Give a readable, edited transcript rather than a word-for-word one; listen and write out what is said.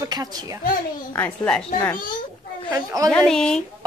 Focaccia. And it's lettuce, no. Yummy.